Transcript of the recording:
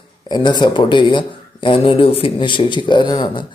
എന്നെ സപ്പോർട്ട് ചെയ്യുക. ഞാനൊരു ഭിന്നശേഷിക്കാരനാണ്.